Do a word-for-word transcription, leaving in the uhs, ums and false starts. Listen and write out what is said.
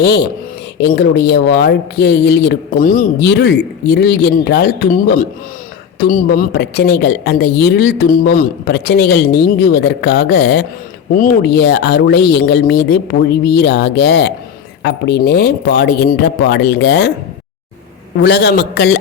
எங்களுடைய வாழ்க்கையில் இருக்கும் இருள், இருள் என்றால் துன்பம், துன்பம் பிரச்சனைகள், அந்த இருள் துன்பம் பிரச்சனைகள் நீங்குவதற்காக உம்முடைய அருளை எங்கள் மீது பொழிவீராக அப்படின்னு பாடுகின்ற பாடல்க. உலக மக்கள்.